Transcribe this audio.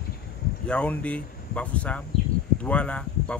Yaoundé, Bafoussam, Douala, Bafoussam.